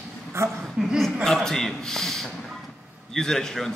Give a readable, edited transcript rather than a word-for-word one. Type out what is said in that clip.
Up to you. Use it at your own.